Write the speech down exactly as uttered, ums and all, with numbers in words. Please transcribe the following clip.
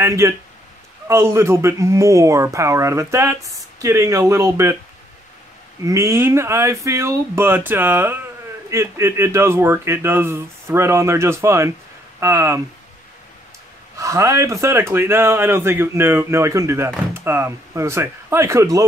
And get a little bit more power out of it. That's getting a little bit mean, I feel, but uh, it, it, it does work. It does thread on there just fine. Um, hypothetically, no, I don't think, it, no, no, I couldn't do that. Um, I was gonna say, I could load